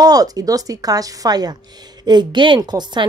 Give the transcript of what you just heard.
But e don still catch fire again concerning.